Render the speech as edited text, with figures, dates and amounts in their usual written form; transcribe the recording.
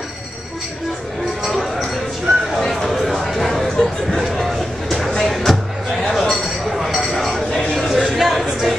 Yeah.